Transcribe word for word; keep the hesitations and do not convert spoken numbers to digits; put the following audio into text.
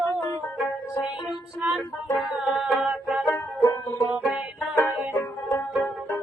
সেই রূপ সাধনা কারো হবে না।